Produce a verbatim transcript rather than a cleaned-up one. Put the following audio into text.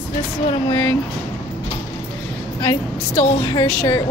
This is what I'm wearing. I stole her shirt.